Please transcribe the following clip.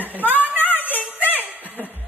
มองหน้าหญิงสิ